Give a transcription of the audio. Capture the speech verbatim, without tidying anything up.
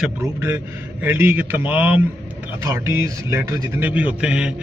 Approved है। L D A के तमाम अथॉरिटीज़ लेटर जितने भी होते हैं।